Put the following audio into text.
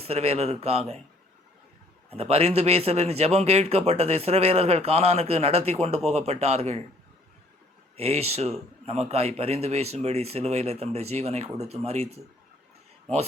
இஸ்ரவேலருக்காக. அந்த பரிந்து பேசலின் ஜெபம் கேட்கப்பட்டது. இஸ்ரவேலர்கள் கானானுக்கு நடத்தி கொண்டு போகப்பட்டார்கள். இயேசு நமக்காய் பரிந்து பேசும்படி சிலுவையில் தம்முடைய ஜீவனை கொடுத்து மரித்து.